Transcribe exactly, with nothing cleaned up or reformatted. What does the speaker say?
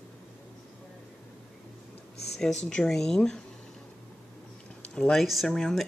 It says Dream. Lace around the